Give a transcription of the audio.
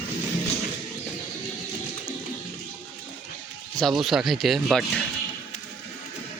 যাবো চা খাইতে, বাট।